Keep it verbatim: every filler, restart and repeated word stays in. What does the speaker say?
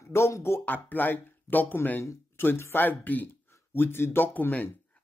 Don't go apply document twenty-five B with the document.